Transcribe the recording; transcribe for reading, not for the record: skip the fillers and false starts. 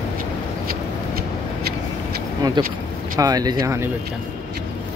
Onto kha ile je hani bekkan.